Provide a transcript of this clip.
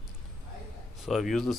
So I've used the